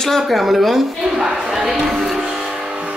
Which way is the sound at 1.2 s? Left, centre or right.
Centre.